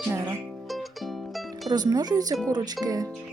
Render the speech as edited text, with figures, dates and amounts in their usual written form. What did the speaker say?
Нера. Розмножуються курочки.